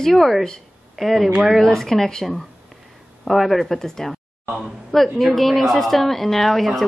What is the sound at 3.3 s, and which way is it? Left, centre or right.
A woman's voice, centre.